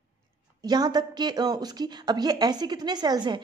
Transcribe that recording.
यहाँ तक कि उसकी, अब ये ऐसे कितने सेल्स हैं?